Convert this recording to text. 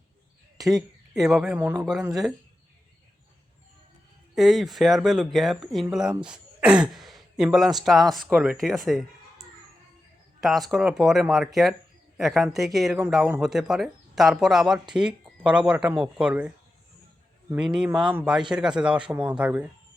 ঠিক এভাবে মনে করেন যে এই fair value gap imbalance touch করবে, ঠিক আছে? টাচ করার পরে মার্কেট এখান থেকে এরকম ডাউন হতে পারে, তারপর আবার ঠিক বরাবর একটা মুভ করবে, মিনিমাম 22-এর কাছে যাওয়ার সম্ভাবনা থাকবে।